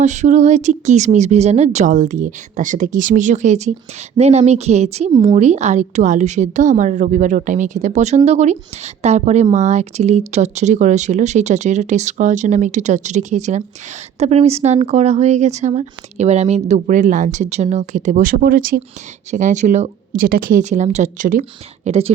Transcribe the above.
শুরু হয়েছে কিশমিশ ভেজানো জল দিয়ে, তার সাথে কিশমিশও খেয়েছি। দেন আমি খেয়েছি মুড়ি আর একটু আলু সেদ্ধ। আমার রবিবার ওটাই আমি খেতে পছন্দ করি। তারপরে মা অ্যাকচুয়ালি চচ্চড়ি করেছিল, সেই চচ্চড়িটা টেস্ট করার জন্য আমি একটু চচ্চড়ি খেয়েছিলাম। তারপরে আমি স্নান করা হয়ে গেছে আমার। এবার আমি দুপুরের লাঞ্চের জন্য খেতে বসে পড়েছি। সেখানে ছিল যেটা খেয়েছিলাম চচ্চড়ি, এটা ছিল।